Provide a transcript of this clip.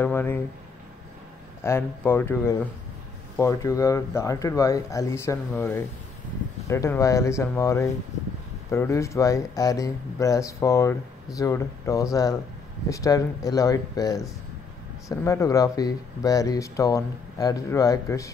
Germany and Portugal. Directed by Alison Murray. Written by Alison Murray. Produced by Annie Brassford, Jude Tozel. Starring Elliot Page. Cinematography Barry Stone. Edited by Chris.